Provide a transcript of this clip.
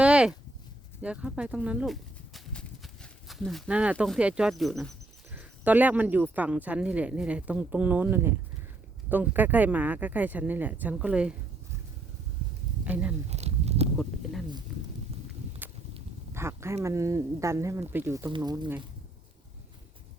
ย อย่าเข้าไปตรงนั้นลูก นั่นน่ะตรงที่ไอ้จอดอยู่นะ ตอนแรกมันอยู่ฝั่งฉันนี่แหละนี่แหละตรงโน้นนั่นแหละ ตรงใกล้ๆหมาใกล้ๆฉันนี่แหละ ฉันก็เลย ไอ้นั่น กดไอ้นั่น ผลักให้มันดันให้มันไปอยู่ตรงโน้นไง